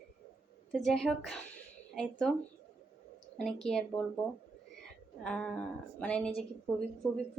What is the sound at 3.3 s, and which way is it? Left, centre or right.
Speech, centre.